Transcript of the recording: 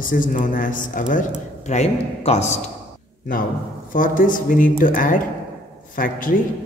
This is known as our prime cost. Now for this we need to add factory.